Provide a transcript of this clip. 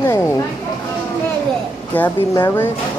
Name? Merritt. Gabby Merritt?